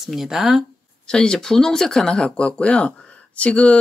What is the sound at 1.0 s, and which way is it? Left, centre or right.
Speech, centre.